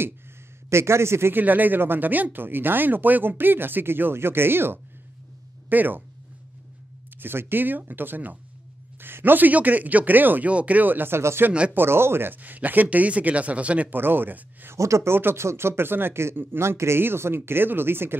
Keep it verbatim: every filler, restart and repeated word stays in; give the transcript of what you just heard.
Pecar es infringir la ley de los mandamientos y nadie lo puede cumplir, así que yo, yo he creído. Pero si soy tibio, entonces no. No, si yo, cre- yo creo, yo creo, la salvación no es por obras. La gente dice que la salvación es por obras. Otros, otros son, son personas que no han creído, son incrédulos, dicen que